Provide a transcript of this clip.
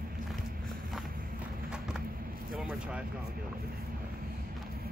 Okay, one more try. If not, I'll get a letter.